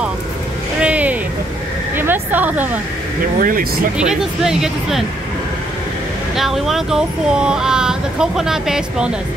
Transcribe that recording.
3. You missed all of them. They're really slippery. You get to spin, you get to spin. Now we want to go for the Coconut Bash bonus.